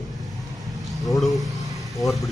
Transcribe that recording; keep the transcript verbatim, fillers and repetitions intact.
Road over bridge.